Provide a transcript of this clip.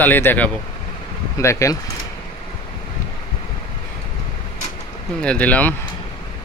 চালিয়ে দেখাবো। দেখেন, দিলাম।